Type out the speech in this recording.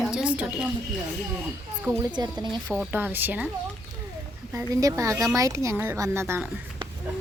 Studio. സ്കൂളിൽ ചേർത്തണമെങ്കിൽ photo ആവശ്യമാണ്. അപ്പോൾ അതിന്റെ ഭാഗമായിട്ട് ഞങ്ങൾ വന്നതാണ്.